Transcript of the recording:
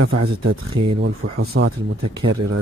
مكافحة التدخين والفحوصات المتكررة.